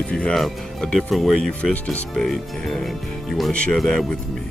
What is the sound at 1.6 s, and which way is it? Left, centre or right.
Speech, left.